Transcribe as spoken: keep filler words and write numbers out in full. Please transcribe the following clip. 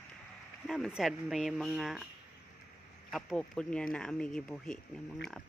Naman sad may mga apo pod nga naa mi gibuhi nga mga apo.